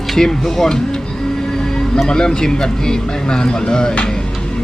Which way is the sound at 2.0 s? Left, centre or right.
Left.